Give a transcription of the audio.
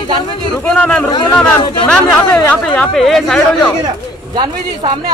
रुको ना मैम, रुको ना मैम, मैम यहाँ पे, यहाँ पे, यहाँ पे, ये साइड हो जाओ। जानवी जी सामने।